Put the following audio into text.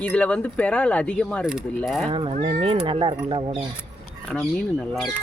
இதில் வந்து பெறால் அதிகமாக இருக்குது இல்லை? ஆமாம், மீன் நல்லா இருக்கும்ல கூட. ஆனால் மீன் நல்லா இருக்கும்.